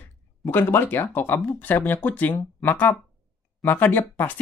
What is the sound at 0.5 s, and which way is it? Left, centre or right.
Speech, left.